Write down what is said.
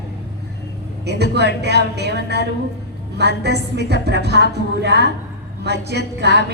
ఎందుకు అంటే ఆవిడ ఏమన్నారు? మందస్మిత ప్రభాపూర మజ్జత్.